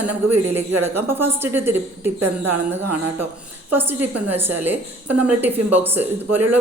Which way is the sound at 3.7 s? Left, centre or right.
Centre.